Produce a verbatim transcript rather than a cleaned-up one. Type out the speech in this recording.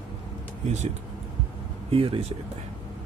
Here is it. Here is it.